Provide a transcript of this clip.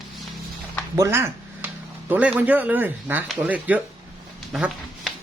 บนล่าง ตัวเลขมันเยอะเลยนะ ตัวเลขเยอะนะครับ